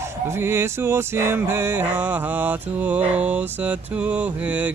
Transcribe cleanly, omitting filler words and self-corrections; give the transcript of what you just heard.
Visus imbeatus tue.